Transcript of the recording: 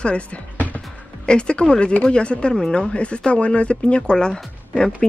Usar este. Este, como les digo, ya se terminó. Este está bueno, es de piña colada. Vean,